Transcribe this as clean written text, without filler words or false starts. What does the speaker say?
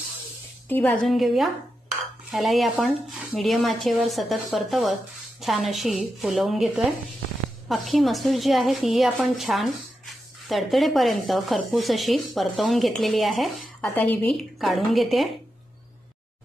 ती भाजून घेऊया. ह्यालाही आपण मीडियम आचेवर सतत परतवत छान अशी फुलवून घेतोय. अख्खी मसूर जी आहे तीही आपण छान तडतडेपर्यंत खरपूस अशी परतवून घेतलेली आहे. आता ही मी काढून घेते.